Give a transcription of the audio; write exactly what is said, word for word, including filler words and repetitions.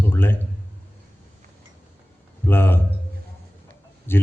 सोडलाय आपला.